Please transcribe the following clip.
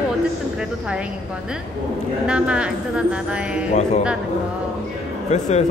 어쨌든 그래도 다행인 거는 그나마 안전한 나라에 와서 간다는 거. 페스에서.